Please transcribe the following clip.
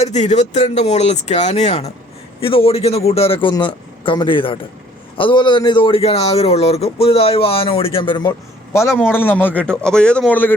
2022 model സ്കാനിയാണ്. ഇത് ഓടിക്കുന്ന കൂട്ടുകാരൊക്കെ ഒന്ന് കമൻറ്റ് ചെയ്താട്ടെ. അതുപോലെ തന്നെ ഇത് ഓടിക്കാൻ ആഗ്രഹമുള്ളവർക്ക് പുതിയതായി വാഹനം ഓടിക്കാൻ വരുമ്പോൾ പല മോഡൽ നമുക്ക് കിട്ടും. അപ്പോൾ ഏത് മോഡൽ?